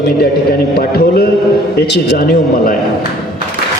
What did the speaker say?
तुम्ही त्या ठिकाणी पाठवलं, याची जाणीव मला आहे.